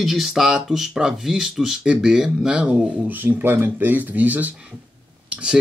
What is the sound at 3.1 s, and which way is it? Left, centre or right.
Speech, right.